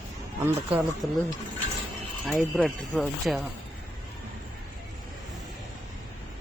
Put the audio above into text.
அந்த காலத்தில் ஹைப்ரிட் ரோஜா.